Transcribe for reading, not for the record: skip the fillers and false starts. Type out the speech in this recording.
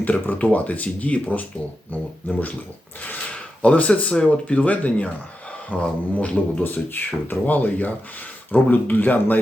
Інтерпретувати ці дії просто, ну, неможливо. Але все це от підведення, можливо, досить тривале, я роблю для